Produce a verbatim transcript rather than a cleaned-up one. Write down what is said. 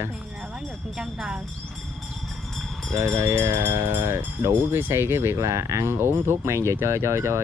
Thì là bán được một trăm tờ. Rồi rồi đủ cái xây cái việc là ăn uống thuốc men về cho cho cho.